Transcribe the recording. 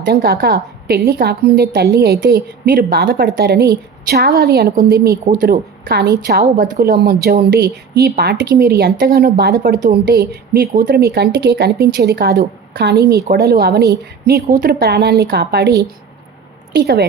అర్థం కాక పెళ్లి కాకముందే తల్లి అయితే మీరు బాధపడతారని చావాలి అనుకుంది మీ కూతురు. కానీ చావు బతుకుల మధ్య ఉండి ఈ పాటికి మీరు ఎంతగానో బాధపడుతూ ఉంటే మీ కూతురు మీ కంటికే కనిపించేది కాదు. కానీ మీ కొడలు అవని నీ కూతురు ప్రాణాల్ని కాపాడి ఇక.